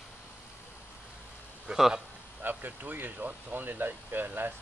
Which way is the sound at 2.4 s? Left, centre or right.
Right.